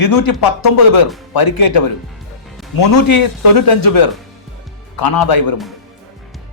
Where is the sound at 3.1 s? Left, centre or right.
Left.